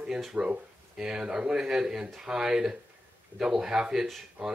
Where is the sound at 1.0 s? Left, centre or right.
Centre.